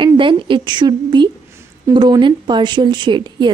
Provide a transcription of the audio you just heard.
And then it should be grown in partial shade. Yes.